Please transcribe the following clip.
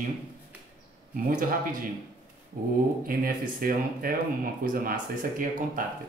Muito rapidinho. O NFC é uma coisa massa. Esse aqui é contact.